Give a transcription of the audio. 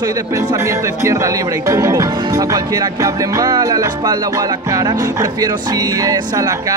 Soy de pensamiento izquierda libre y tumbo a cualquiera que hable mal a la espalda o a la cara. Prefiero si es a la cara.